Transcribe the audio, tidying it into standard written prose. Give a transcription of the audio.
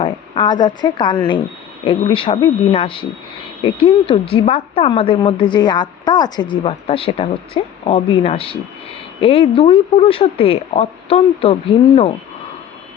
আজ আছে কাল নেই, এগুলি সবই বিনাশী। কিন্তু জীবাত্মা, আমাদের মধ্যে যে আত্মা আছে জীবাত্মা, সেটা হচ্ছে অবিনাশী। এই দুই পুরুষ হতে অত্যন্ত ভিন্ন।